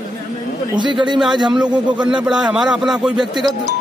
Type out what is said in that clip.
उसी कड़ी में आज हम लोगों को करना पड़ा है। हमारा अपना कोई व्यक्तिगत।